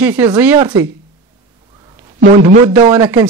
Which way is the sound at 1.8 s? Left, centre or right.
Centre.